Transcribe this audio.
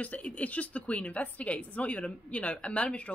It's just The Queen Investigates. It's not even a murder mystery.